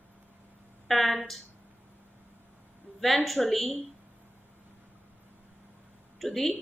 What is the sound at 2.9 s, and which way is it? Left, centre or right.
Speech, centre.